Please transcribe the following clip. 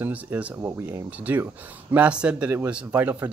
Is what we aim to do. Maas said that it was vital for